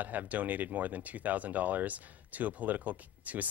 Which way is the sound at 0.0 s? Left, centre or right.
Right.